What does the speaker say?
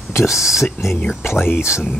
Just sitting in your place and